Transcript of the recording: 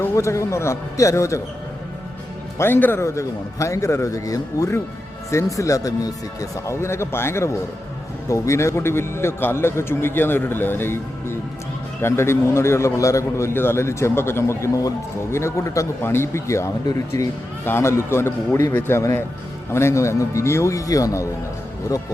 അരോചകം എന്ന് പറഞ്ഞാൽ അത്യരോചകം, ഭയങ്കര അരോചകമാണ്, ഭയങ്കര അരോചകം. ഒരു സെൻസില്ലാത്ത മ്യൂസിക്. സൗബിനൊക്കെ ഭയങ്കര ബോറ്. ടൊവിനെ കൊണ്ട് വലിയ കല്ലൊക്കെ ചുമ്മിക്കാന്ന് കേട്ടിട്ടില്ല? അവനെ ഈ 2 അടി 3 അടിയുള്ള പിള്ളേരെ കൊണ്ട് വലിയ തലയിൽ ചെമ്പൊക്കെ ചുമക്കുന്ന പോലെ ടൊവിനെ കൊണ്ടിട്ട് അങ്ങ് പണിയിപ്പിക്കുക. അവന്റെ ഒരു ഇച്ചിരി കാണാൻ ലുക്ക്, അവന്റെ ബോഡിയും വെച്ച് അവനെ അങ്ങ് വിനിയോഗിക്കുക എന്നാണ് തോന്നുന്നത്. ഓരോ.